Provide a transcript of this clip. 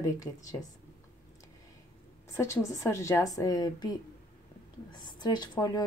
Bekleteceğiz. Saçımızı saracağız. Bir streç folyo.